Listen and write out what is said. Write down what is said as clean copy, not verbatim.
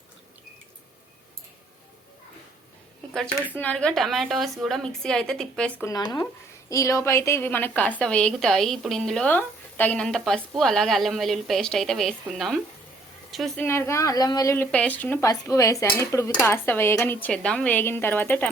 ఇక్కడ చూస్తున్నారుగా, టమాటోస్ కూడా మిక్సీ అయితే తిప్పేసుకున్నాను. ఈ లోపు అయితే ఇవి మనకు కాస్త వేగుతాయి. ఇప్పుడు ఇందులో తగినంత పసుపు, అలాగే అల్లం వెల్లుల్లి పేస్ట్ అయితే వేసుకుందాం. చూస్తున్నారుగా, అల్లం వెల్లుల్లి పేస్ట్ను పసుపు వేసాను. ఇప్పుడు ఇవి కాస్త వేగనిచ్చేద్దాం. వేగిన తర్వాత.